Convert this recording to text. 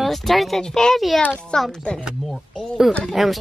Start this video or something. And more. Ooh, I almost.